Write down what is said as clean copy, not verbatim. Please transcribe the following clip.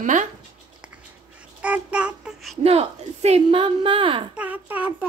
Mama? No, say mama.